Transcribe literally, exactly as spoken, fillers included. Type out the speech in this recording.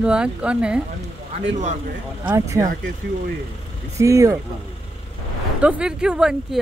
वाघ कौन है? अनिल वाघ है। अच्छा। यहाँ के सी ओ है। सी ई ओ। तो फिर क्यों बंद किया?